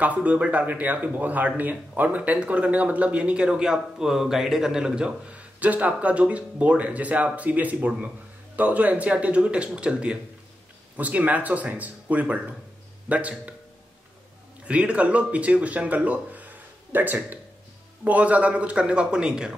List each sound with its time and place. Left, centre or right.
0.0 s a man's voice: right
14.6 s speech: centre